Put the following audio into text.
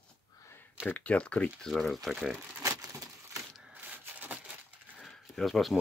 Как тебе открыть-то, зараза такая? Сейчас посмотрим.